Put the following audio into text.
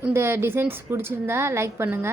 இந்த டிசைன்ஸ் பிடிச்சிருந்தா லைக் பண்ணுங்கள்.